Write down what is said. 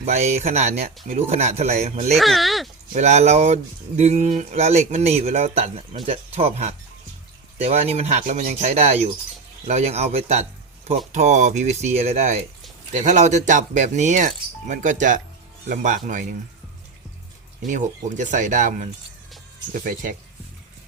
ใบขนาดเนี้ยไม่รู้ขนาดเท่าไหร่มันเล็กอะเวลาเราดึงแล้วเหล็กมันหนีบเวลาเราตัดน่ะมันจะชอบหัก แต่ว่านี่มันหักแล้วมันยังใช้ได้อยู่ เรายังเอาไปตัดพวกท่อ PVC อะไรได้ แต่ถ้าเราจะจับแบบนี้อะมันก็จะลำบากหน่อยนึง ทีนี้ผมจะใส่ด้ามมัน จะไฟแช็ก